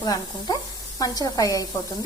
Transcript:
అనుకుంటే మంచిగా ఫ్రై అయిపోతుంది.